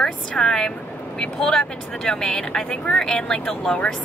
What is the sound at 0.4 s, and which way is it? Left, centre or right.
Speech, centre.